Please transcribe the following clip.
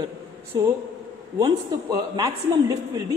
So once the maximum lift will be